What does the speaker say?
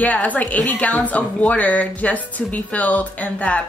Yeah, it's like 80 gallons of water just to be filled in that